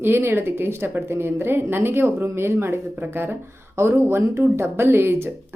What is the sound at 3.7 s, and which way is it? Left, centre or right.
A woman's voice, right.